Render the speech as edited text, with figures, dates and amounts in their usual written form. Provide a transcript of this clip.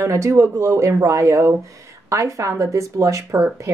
Duoglow in Rio. I found that this blush